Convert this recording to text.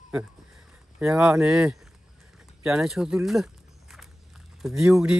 ယဂီၢ်န့ၣ် ပျးန့ၢ်ဆိသုလၢ view ဒ